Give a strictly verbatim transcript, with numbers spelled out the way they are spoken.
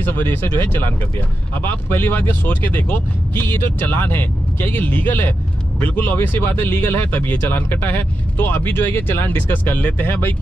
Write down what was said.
इस वजह से जो है चालान कर दिया। अब आप पहली बात ये सोच के देखो कि ये जो चालान है क्या ये लीगल है? बिल्कुल ऑब्वियसली बात है लीगल है, तभी ये चालान कटा है। तो अभी जो है ये चालान डिस्कस कर लेते हैं भाई।